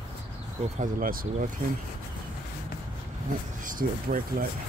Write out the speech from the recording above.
Both hazard lights are working. Right, let's do a brake light.